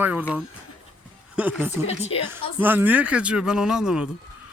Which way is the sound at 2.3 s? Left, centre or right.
Centre.